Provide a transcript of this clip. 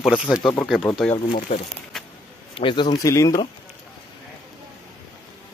Por este sector porque de pronto hay algún mortero. Este es un cilindro.